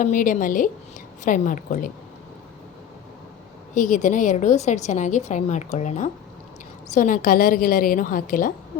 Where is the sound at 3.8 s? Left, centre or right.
Left.